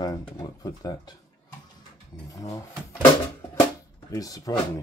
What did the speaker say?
And we'll put that in here. Is surprisingly